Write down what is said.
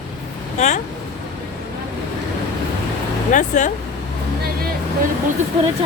Ha? Nasıl? Bunları böyle bozuk para.